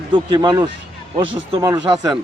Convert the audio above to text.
দুঃখী মানুষ, অসুস্থ মানুষ আছেন।